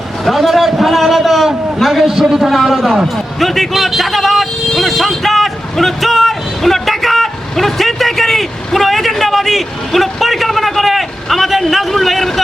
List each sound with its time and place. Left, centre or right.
0.3 s a sound: centre
1.8 s vehicle: centre
2.2 s a man's voice: right
2.5 s a man's voice: centre
3.4 s vehicle: centre
11.9 s a sound: centre